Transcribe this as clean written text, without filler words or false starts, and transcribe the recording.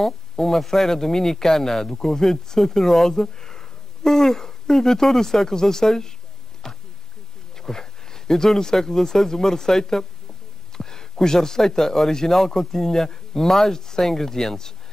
Uma freira dominicana do convento de Santa Rosa inventou no século XVI, desculpa, inventou no século XVI uma receita cuja receita original continha mais de 100 ingredientes.